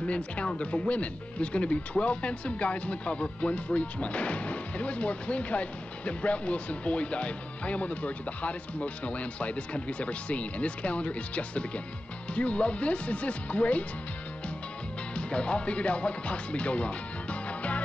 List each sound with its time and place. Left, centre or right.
0.0 s speech: left
15.1 s speech: left